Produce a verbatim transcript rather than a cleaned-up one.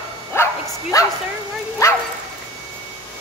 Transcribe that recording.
Excuse me, sir, why are you yelling?